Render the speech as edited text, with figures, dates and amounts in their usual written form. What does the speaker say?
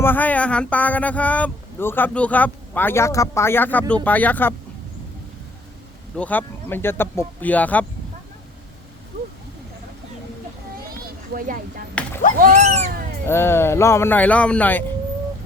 มาให้อาหารปลากันนะครับ ดูครับดูครับปลายักษ์ครับปลายักษ์ครับดูปลายักษ์ครับ ดูครับมันจะตะปบเหยื่อครับ ตัวใหญ่จัง เออล่อมันหน่อยล่อมันหน่อย